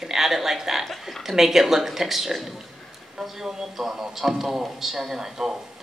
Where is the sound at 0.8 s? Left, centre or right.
Centre.